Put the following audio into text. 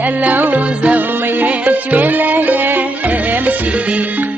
အလုံးစုံမယွင်အကြွင်းလည်းမရှိသေး။